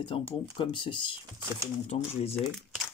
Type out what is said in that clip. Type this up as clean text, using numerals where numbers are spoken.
Tampons comme ceci. Ça fait longtemps que je les ai.